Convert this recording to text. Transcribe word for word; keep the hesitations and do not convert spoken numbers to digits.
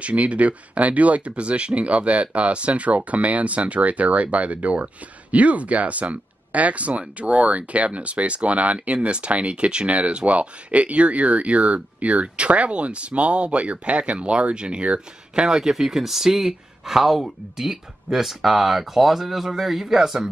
You need to do. And I do like the positioning of that uh, central command center right there, right by the door. You've got some excellent drawer and cabinet space going on in this tiny kitchenette as well. It, you're, you're, you're, you're traveling small, but you're packing large in here. Kind of like if you can see how deep this uh, closet is over there, you've got some